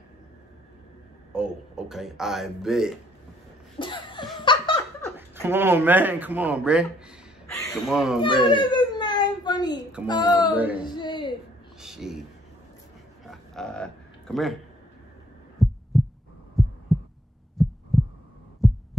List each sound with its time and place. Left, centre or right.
1.3 s a man's voice: centre
3.8 s laughter: centre
5.1 s speech: centre
7.5 s a sound: centre
7.9 s a man's voice: centre
8.5 s whimper: centre
10.0 s speech: centre
10.5 s a man's voice: centre
10.8 s a sound: centre
11.8 s a sound: centre
13.2 s a sound: centre
15.6 s pulse: centre
17.6 s heart sounds: centre